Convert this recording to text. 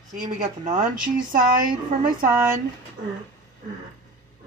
See, we got the non-cheese side for my son.